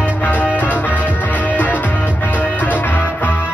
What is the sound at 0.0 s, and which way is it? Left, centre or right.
Music, left.